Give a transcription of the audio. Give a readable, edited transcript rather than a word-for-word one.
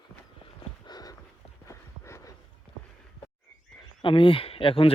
আমি এখন।